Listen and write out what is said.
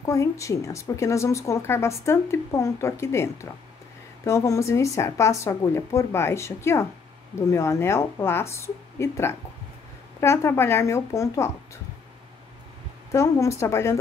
Correntinhas, porque nós vamos colocar bastante ponto aqui dentro, ó. Então, vamos iniciar. Passo a agulha por baixo aqui, ó, do meu anel, laço e trago, pra trabalhar meu ponto alto. Então, vamos trabalhando.